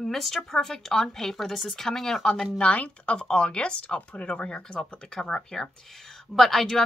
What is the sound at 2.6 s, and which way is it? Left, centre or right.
Speech, left.